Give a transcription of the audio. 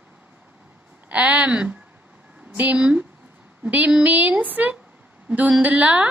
M, dim. Dim means धुंधला।